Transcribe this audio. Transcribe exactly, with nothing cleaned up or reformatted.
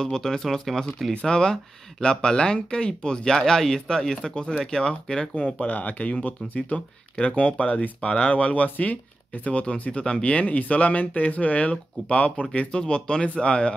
Botones son los que más utilizaba. La palanca y pues ya, ah, y esta, y esta cosa de aquí abajo que era como para, aquí hay un botoncito que era como para disparar o algo así. Este botoncito también, y solamente eso era lo que ocupaba porque estos botones ah,